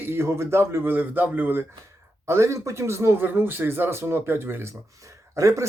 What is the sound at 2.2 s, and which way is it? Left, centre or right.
Speech, right.